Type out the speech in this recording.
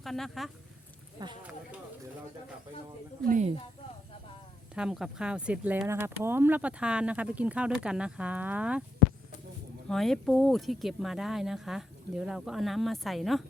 กันนะคะ ไป นี่ ทำกับข้าวเสร็จแล้วนะคะ พร้อมรับประทานนะคะ ไปกินข้าวด้วยกันนะคะ หอยปูที่เก็บมาได้นะคะ เดี๋ยวเราก็เอาน้ำมาใส่เนาะ